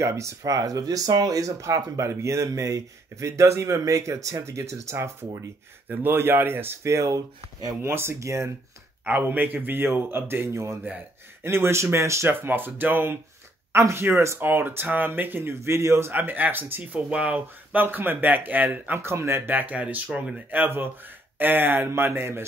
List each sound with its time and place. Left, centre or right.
0.0 s speech: right
0.4 s speech: right
7.8 s speech: right
9.0 s speech: right
12.4 s speech: right
16.1 s speech: right
18.9 s speech: right; by 20.4 s centre
20.5 s speech: right